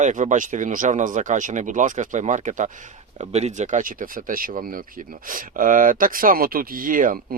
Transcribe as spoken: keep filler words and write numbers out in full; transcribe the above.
Як ви бачите, він вже в нас закачаний. Будь ласка, з Play Market беріть, закачуйте все те, що вам необхідно. Е, так само тут є.